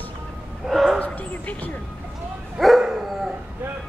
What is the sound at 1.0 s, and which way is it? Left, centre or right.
Dog, left.